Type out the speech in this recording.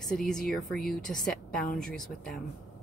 It easier for you to set boundaries with them.